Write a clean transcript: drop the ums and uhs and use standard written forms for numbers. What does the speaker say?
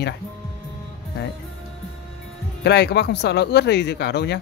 Như này. Đấy. Cái này các bác không sợ nó ướt gì gì cả đâu nhá.